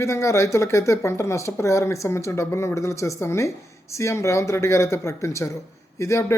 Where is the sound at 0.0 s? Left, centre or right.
Left.